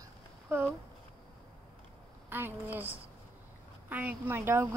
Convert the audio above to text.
Well, anyways, I need my dog.